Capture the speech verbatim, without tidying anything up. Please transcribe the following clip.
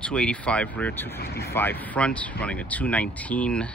two eighty-five rear, two fifty-five front, running a two nineteen.